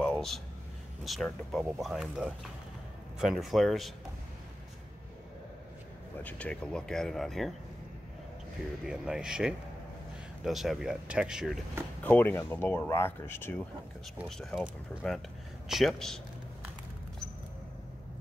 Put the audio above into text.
Wells and start to bubble behind the fender flares. Let you take a look at it on here. It appears to be in nice shape. It does have that textured coating on the lower rockers too. It's supposed to help and prevent chips.